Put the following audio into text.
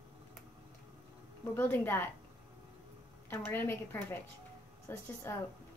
We're building that, and we're gonna make it perfect. So let's just, oh.